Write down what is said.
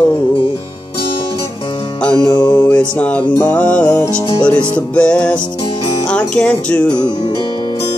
I know it's not much, but it's the best I can do.